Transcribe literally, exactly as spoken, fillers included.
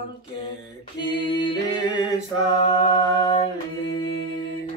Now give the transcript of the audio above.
함께 길을 살리.